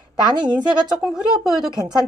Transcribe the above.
나는 인쇄가 조금 흐려 보여도 괜찮다.